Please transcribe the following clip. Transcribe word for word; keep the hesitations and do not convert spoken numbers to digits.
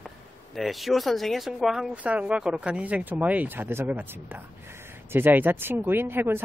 네, 시오 선생의 숭고한 한국 사랑과 거룩한 희생 초마에 이 자대석을 바칩니다. 제자이자 친구인 해군.